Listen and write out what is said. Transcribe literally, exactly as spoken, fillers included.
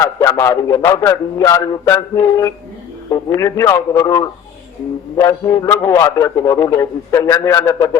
ကျန်ပါသေးတယ်။နောက်ထပ်ဒီဟာတွေကိုသန့်ရှင်းဟိုမြေပြင်ဖြစ်အောင်ကျွန်တော်တို့ဒီသန့်ရှင်းလုပ်ဖို့အတွက်ကျွန်တော်တို့လည်းဒီစက်ယန္တရားနဲ့ပတ်သက်